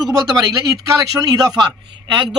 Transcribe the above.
বলতে পারি, এগুলো ঈদ কালেকশন, ঈদ অফার একদম।